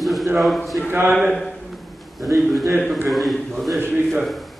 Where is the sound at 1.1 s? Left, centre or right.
Centre.